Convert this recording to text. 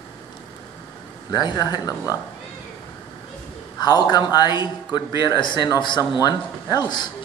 La ilaha illallah. How come I could bear a sin of someone else?